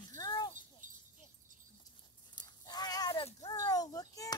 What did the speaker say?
Girl. That a girl. Look at